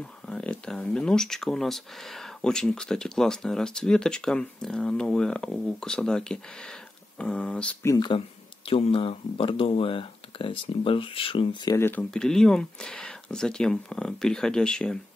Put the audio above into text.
Это миношечка у нас. Очень, кстати, классная расцветочка новая у Касадаки. Спинка темно-бордовая, такая с небольшим фиолетовым переливом. Затем переходящая.